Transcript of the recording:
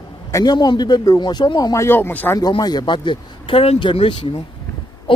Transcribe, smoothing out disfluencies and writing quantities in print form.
Nneɛma a wɔde bɛbrɛ wɔn so, wɔn a wɔayɛ wɔn saa deɛ wɔn ayɛ, but the current generation no.